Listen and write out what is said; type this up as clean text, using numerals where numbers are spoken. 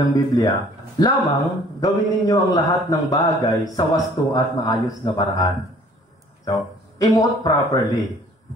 Ng Biblia, lamang gawin ninyo ang lahat ng bagay sa wasto at maayos na paraan. So, emote properly.